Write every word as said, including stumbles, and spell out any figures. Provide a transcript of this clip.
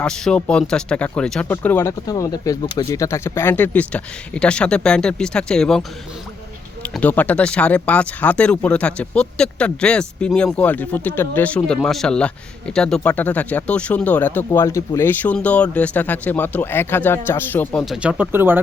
চারশো পঞ্চাশ টাকা করে। ঝটপট করে অর্ডার করতে হবে আমাদের ফেসবুক পেজে। এটা থাকছে প্যান্টের পিসটা, এটার সাথে প্যান্টের পিস থাকছে এবং দোপাট্টাটা সাড়ে পাঁচ হাতের উপরে থাকছে। প্রত্যেকটা dress premium quality, প্রত্যেকটা ড্রেস সুন্দর মাশাআল্লাহ। এটা দোপাট্টাটা থাকছে এত সুন্দর, এত কোয়ালিটিফুল। এই সুন্দর ড্রেসটা থাকছে মাত্র এক হাজার চারশো পঞ্চাশ। ঝটপট করে অর্ডার।